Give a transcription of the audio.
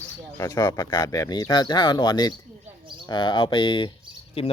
เขาชอบผักกาดแบบนี้ ถ้าอ่อนๆนี่ เอาไป จิ้ม